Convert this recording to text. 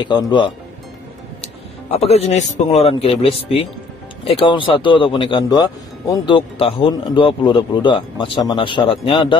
Akaun 2. Apakah jenis pengeluaran KWSP akaun 1 ataupun akaun 2 untuk tahun 2022? Macam mana syaratnya?